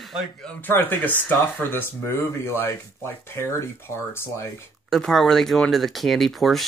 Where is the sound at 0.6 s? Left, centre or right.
Left.